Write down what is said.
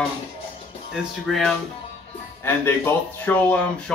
Instagram, and they both show them.